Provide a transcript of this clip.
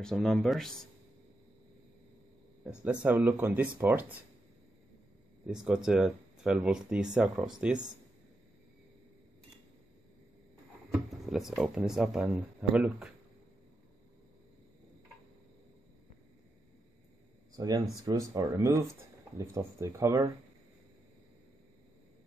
Some numbers. Yes, let's have a look on this part. This got a 12 volt DC across this. So let's open this up and have a look. So again, screws are removed, lift off the cover.